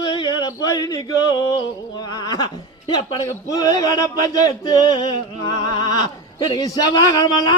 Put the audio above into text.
போய் நிற்கும். எப்படிக்கு பூ கடை பஞ்சாயத்து எனக்கு செவ்வாய்க்கிழமை.